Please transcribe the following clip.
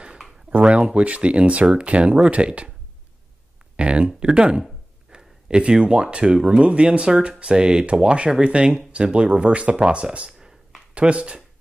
around which the insert can rotate. And you're done. If you want to remove the insert, say to wash everything, simply reverse the process. Twist.